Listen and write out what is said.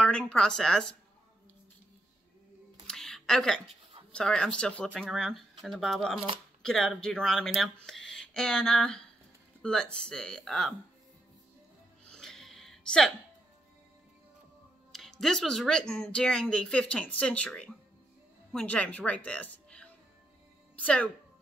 Learning process. Okay, sorry, I'm still flipping around in the Bible. I'm going to get out of Deuteronomy now. And let's see. So, this was written during the 15th century when James wrote this. So,